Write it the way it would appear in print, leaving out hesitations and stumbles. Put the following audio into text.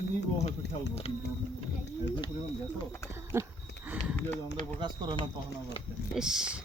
নিবো হয়তো খেলবো, কিন্তু যে পরিমাণ গেছো যখন দেখবো কাজ করে না তখন আবার। ইস।